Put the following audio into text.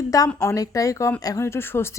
দাম অনেকটাই কম, এখন একটু স্বস্তি।